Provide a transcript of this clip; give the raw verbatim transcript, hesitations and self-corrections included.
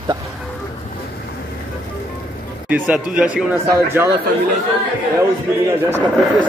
Tá. Isso é tudo, já chegamos na sala de aula, família. É os meninos, já acho que a professora.